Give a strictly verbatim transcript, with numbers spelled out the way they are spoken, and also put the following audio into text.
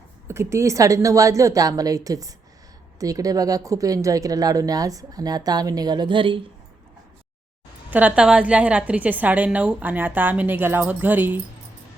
किती साडेनऊ वाजले होते आम्हाला इथेच. तर इकडे बघा, खूप एन्जॉय केला लाडूने आज आणि आता आम्ही निघालो घरी. तर आता वाजले आहे रात्रीचे साडेनऊ आणि आता आम्ही निघालो आहोत घरी.